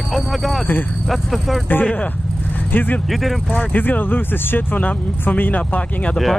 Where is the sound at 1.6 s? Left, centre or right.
Left.